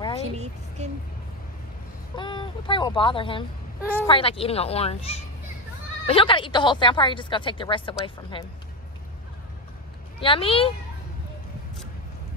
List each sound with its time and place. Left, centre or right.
0.8 s speech: right
2.1 s speech: centre
3.8 s a woman's voice: centre
4.1 s a woman's voice: left
10.2 s a woman's voice: left